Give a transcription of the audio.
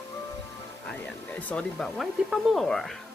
Ayan guys, so diba? Whitey pa more.